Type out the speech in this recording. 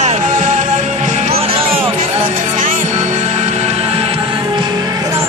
Buat dong.